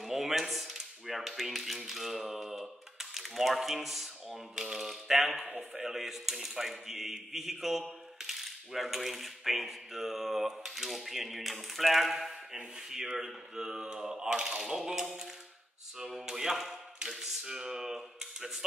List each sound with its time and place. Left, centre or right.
0.0 s typewriter: centre
5.6 s speech: centre
12.5 s a sound: centre